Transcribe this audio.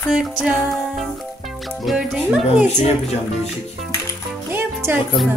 Sıkacağım. Gördün mü Bak, şimdi ben bir şey anneciğim? yapacağım değişik. Ne yapacaksın? Bakalım.